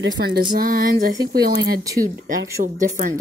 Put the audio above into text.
Different designs. I think we only had two actual different